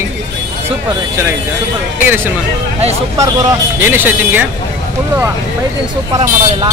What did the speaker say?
Super. ಚೆನ್ನಾಗಿದೆ. Super. ಹೇಗಿದೆ cinema? Super ಗುರು. ಏನು ಇಷ್ಟ ಆಯ್ತು ನಿಮಗೆ? Full fighting super ಮಾಡೋದಿಲ್ಲ.